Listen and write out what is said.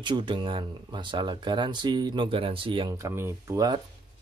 Dengan masalah garansi, no garansi yang kami buat.